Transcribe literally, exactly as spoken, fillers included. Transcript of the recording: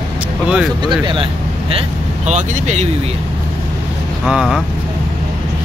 और मौसम कितना प्यारा है, हैं? हवा कितनी प्यारी हुई हुई है। हाँ।